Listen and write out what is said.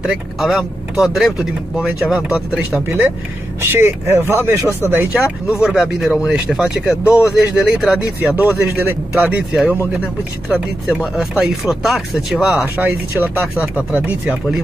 Trec, aveam tot dreptul din moment ce aveam toate trei ștampile și vameșul ăsta de aici nu vorbea bine românește, face că 20 de lei tradiția, 20 de lei tradiția. Eu mă gândeam, bă, ce tradiție, mă, ăsta e vreo taxă, ceva, așa îi zice la taxa asta, tradiția pe.